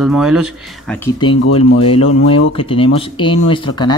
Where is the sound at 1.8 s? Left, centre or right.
Centre.